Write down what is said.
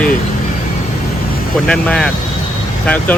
คนแน่นมาก เจ้า